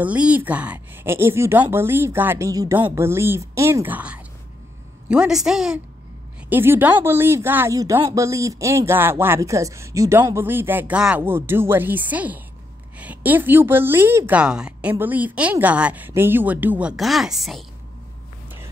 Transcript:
Believe God. And if you don't believe God, then you don't believe in God. You understand? If you don't believe God, you don't believe in God. Why? Because you don't believe that God will do what he said. If you believe God and believe in God, then you will do what God said.